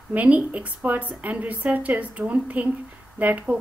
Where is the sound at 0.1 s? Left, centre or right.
Right.